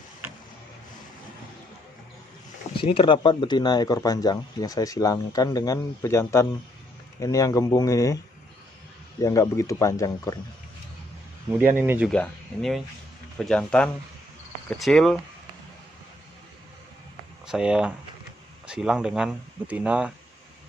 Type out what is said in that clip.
Di sini terdapat betina ekor panjang yang saya silangkan dengan pejantan ini yang gembung ini, yang nggak begitu panjang ekornya. Kemudian ini juga, ini pejantan kecil saya silang dengan betina.